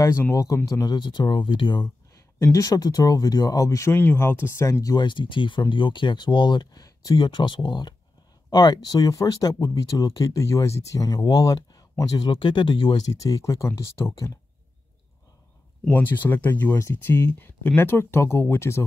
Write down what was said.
Guys, and welcome to another tutorial video. In this short tutorial video, I'll be showing you how to send USDT from the OKX wallet to your Trust Wallet. Alright, so your first step would be to locate the USDT on your wallet. Once you've located the USDT, click on this token. Once you've selected USDT, the network toggle, which is a